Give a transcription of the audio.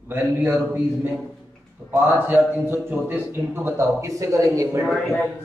Value या rupees में, तो 5334 इंटू बताओ किससे करेंगे मल्टीप्लाई?